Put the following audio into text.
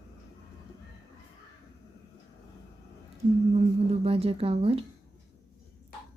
दुभाजकावर.